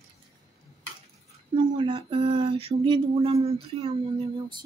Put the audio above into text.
Donc voilà, j'ai oublié de vous la montrer, hein, on avait aussi.